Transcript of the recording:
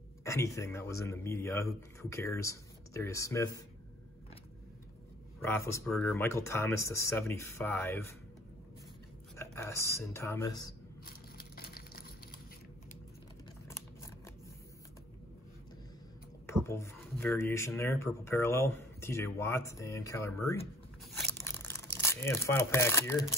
Anything that was in the media, who cares? Darius Smith, Roethlisberger, Michael Thomas to 75. The S in Thomas. Purple variation there, purple parallel. TJ Watt and Kyler Murray. And final pack here.